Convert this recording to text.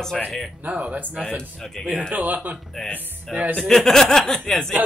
It's right here. No, that's nothing. Right? Okay, leave it alone. Yeah, see? Yeah, see?